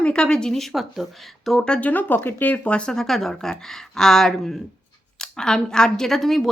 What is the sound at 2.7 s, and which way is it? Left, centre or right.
Speech, left.